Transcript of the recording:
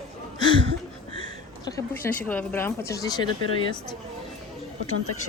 Trochę późno się chyba wybrałam, chociaż dzisiaj dopiero jest początek.